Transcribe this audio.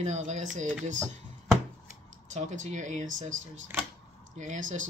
Like I said, just talking to your ancestors. Your ancestors.